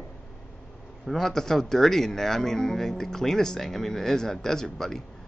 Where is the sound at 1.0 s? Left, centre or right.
Centre.